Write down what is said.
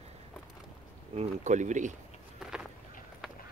Un colibrí.